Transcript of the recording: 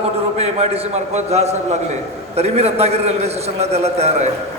कोटी रुपये MIDC मार्फत जहासाहेब लागले तरी मी रत्नागिरी रेल्वे स्टेशनला द्यायला तयार आहे.